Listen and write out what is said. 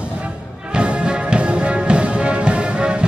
(no speech)